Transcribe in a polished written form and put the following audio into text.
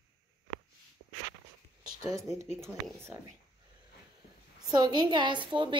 Which does need to be cleaned, sorry. So again, guys, 4